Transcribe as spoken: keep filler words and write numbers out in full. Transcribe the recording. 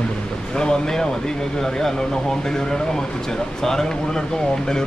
നിങ്ങൾ വന്നു കഴിഞ്ഞാൽ മതി, നിങ്ങൾക്ക് അറിയാം. അല്ലാണ്ട് ഹോം ഡെലിവറി ആണെങ്കിൽ നമ്മൾ എത്തിച്ചു തരാം. സാധനങ്ങൾ കൂടുതലെടുക്കുമ്പോൾ ഹോം ഡെലിവറി.